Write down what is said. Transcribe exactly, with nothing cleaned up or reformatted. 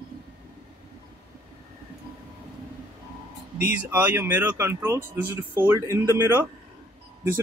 These are your mirror controls. This is to fold in the mirror. This is